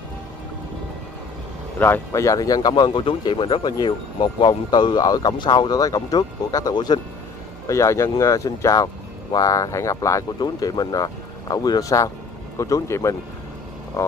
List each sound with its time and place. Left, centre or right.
1.8 s speech: left
2.1 s speech: left
7.6 s speech: left
10.4 s speech: left